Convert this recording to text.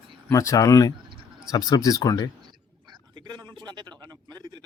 మా ఛానల్ని సబ్స్క్రైబ్ చేసుకోండి.